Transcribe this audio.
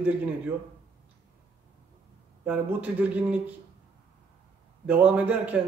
Tedirgin ediyor. Yani bu tedirginlik devam ederken.